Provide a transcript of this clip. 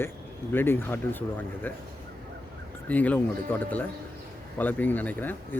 Bleeding ஹார்ட்டுன்னு சொல்லுவாங்க இதை. நீங்களும் உங்களுடைய தோட்டத்தில் வளர்ப்பீங்கன்னு நினைக்கிறேன்.